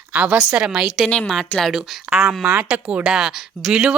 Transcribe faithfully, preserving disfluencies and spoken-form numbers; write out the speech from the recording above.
అవసరమైతేనే మాట్లాడు. ఆ మాట కూడా విలువ.